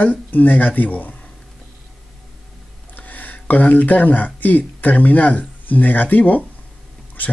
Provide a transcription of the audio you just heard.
Negativo. Con alterna y terminal negativo, o sea,